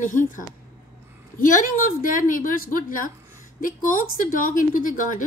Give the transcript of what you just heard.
नहीं था। Hearing of their neighbour's good luck, they coaxed the dog into the garden.